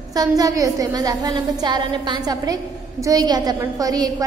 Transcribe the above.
સમજાવ્યું હતું. એમાં દાખલા નંબર 4 અને 5 આપણે જોઈ ગયા હતા, પણ ફરી એકવાર.